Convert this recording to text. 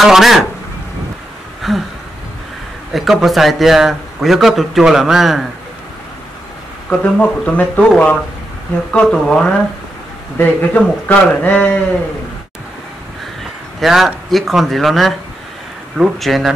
Los na. Es koj puas xav hais tias kuv yog koj tus cua lawm mas? Koj twb muab kuv tus me tub uas yog koj tus vauv na ntes kiag coj mus kaw lawm ne. Thiab ib qho ntxiv los na, lub tsev ntawd.